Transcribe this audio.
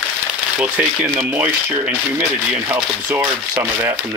will take in the moisture and humidity and help absorb some of that from the